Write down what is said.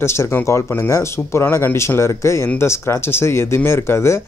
Interest இருக்கவங்க கால் பண்ணுங்கள். சூப்பரான கண்டிஷனில் இருக்குது. எந்த ஸ்க்ராச்சஸு எதுவுமே இருக்காது.